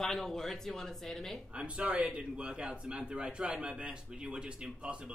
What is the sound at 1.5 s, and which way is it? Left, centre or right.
A man's voice, centre.